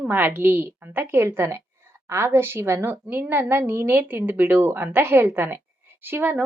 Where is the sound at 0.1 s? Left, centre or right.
Right.